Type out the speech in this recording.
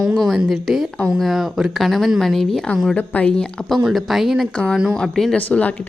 அவங்க வந்துட்டு அவங்க ஒரு கணவன் மனைவி, அவங்களோட பையன். அப்போ அவங்களோட பையனை காணும் அப்படின்னு ரசூலா கிட்ட.